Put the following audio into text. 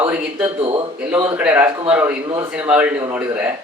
ಅವ್ರಿಗೆ ಇದ್ದದ್ದು ಎಲ್ಲೋ ಒಂದು ಕಡೆ ರಾಜ್ಕುಮಾರ್ ಅವರು 200 ಸಿನಿಮಾಗಳು ನೀವು ನೋಡಿದ್ರೆ.